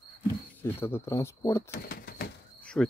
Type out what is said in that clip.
Sită de transport. Și uite.